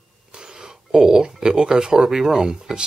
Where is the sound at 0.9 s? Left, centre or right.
Centre.